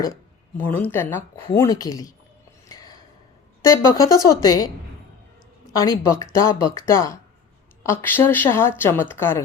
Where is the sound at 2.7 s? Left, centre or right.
Centre.